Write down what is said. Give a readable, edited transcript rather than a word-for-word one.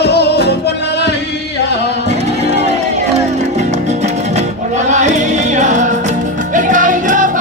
Por la bahía, por la bahía, el cariño.